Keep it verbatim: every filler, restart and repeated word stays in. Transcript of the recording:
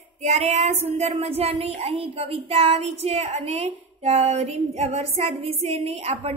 ત્યારે આ સુંદર મજાની અહીં કવિતા આવી છે અને રીમ વરસાદ વિશેની આપણને.